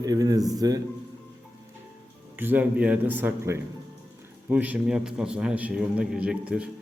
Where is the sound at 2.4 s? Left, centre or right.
Centre.